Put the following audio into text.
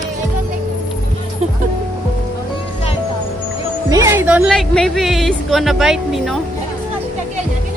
Me, I don't like. Maybe it's gonna bite me, no?